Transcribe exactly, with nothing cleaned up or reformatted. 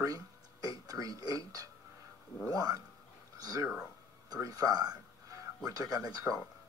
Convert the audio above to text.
Three eight three eight one zero three five. We'll take our next call.